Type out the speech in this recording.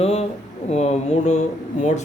మూడు మోడ్స్.